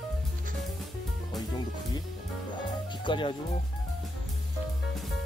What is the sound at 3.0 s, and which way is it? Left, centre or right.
Speech, left.